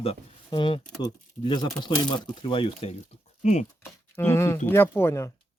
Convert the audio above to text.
То для запасної матки відкриваю цей льоток. Ну, тут і тут. Я понял.